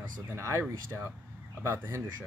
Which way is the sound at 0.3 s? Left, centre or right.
Right.